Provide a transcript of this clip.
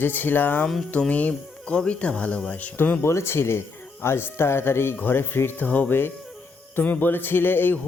বুঝেছিলাম তুমি কবিতা ভালোবাসো। তুমি বলেছিলে আজ তাড়াতাড়ি ঘরে ফিরতে হবে। তুমি বলেছিলে এই।